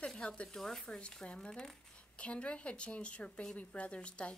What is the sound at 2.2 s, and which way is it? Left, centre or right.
A woman's voice, left.